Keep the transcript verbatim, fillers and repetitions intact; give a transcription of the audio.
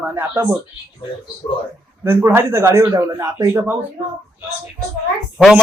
आणि आता बघ, रेनकोट आहे तिथं गाडीवर ठेवला आणि आता इथं पाऊस. हो.